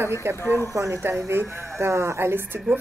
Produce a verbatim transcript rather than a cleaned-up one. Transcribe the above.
Henri Kaploun, quand on est arrivé dans, à Lestigouffre.